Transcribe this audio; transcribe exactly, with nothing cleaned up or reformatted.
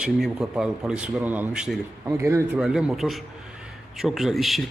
Niye bu kadar pahalı para istiyorlar onu anlamış değilim. Ama genel itibariyle motor çok güzel. İşçilik.